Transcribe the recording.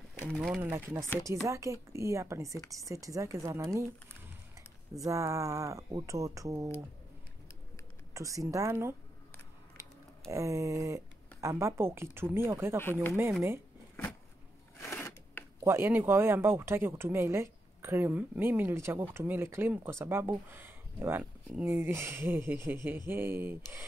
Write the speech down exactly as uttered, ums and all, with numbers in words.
Umeona, na kina seti zake. Hii hapa ni seti, seti zake za nani, za uto tu, tusindano e, ambapo ukitumia ukaweka kwenye umeme kwa, yani kwa wewe ambao hutaki kutumia ile cream. Mimi nilichagua kutumia ile cream kwa sababu ni.